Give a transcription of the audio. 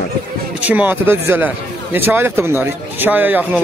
2 manatı da düzələr. Neçə aylıqdır bunlar? 2 aya yaxın olar.